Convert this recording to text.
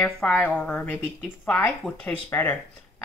Air fry or maybe deep fry would taste better.